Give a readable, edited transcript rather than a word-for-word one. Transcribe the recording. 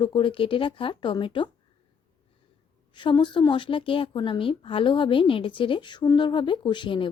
করে কেটে রাখা টমেটো। সমস্ত মশলাকে এখন আমি ভালোভাবে নেড়েচেড়ে সুন্দরভাবে কষিয়ে নেব।